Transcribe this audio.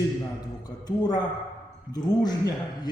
Сильна адвокатура, дружня.